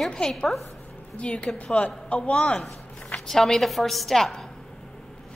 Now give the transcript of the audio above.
Your paper, you could put a 1. Tell me the first step.